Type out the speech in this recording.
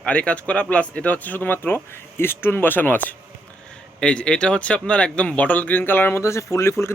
আরি কাজ করা, প্লাস এটা হচ্ছে শুধুমাত্র স্টোন বসানো আছে। এই যে এটা হচ্ছে আপনার একদম বটল গ্রিন কালারের মধ্যে আছে, ফুললি ফুল।